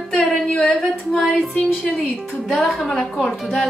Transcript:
יותר אני אוהבת מעריצים שלי. תודה לכם על הכל, תודה.